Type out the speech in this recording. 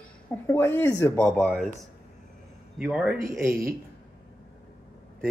What is it, Bubba's? You already ate.